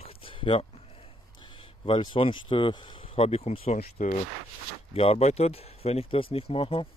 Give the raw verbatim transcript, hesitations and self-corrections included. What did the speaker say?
Ja, weil sonst äh, habe ich umsonst äh, gearbeitet, wenn ich das nicht mache.